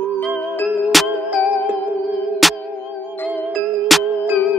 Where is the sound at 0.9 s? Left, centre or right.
Centre.